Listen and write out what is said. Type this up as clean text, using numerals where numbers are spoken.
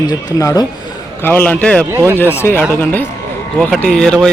చెప్తున్నాడు. కావాలంటే ఫోన్ చేసి అడగండి. 1.20.